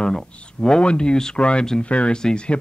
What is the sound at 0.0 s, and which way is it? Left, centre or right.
Speech, left.